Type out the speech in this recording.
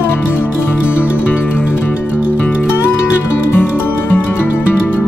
(no speech)